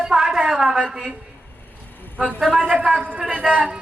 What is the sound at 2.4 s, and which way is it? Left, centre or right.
Speech, centre.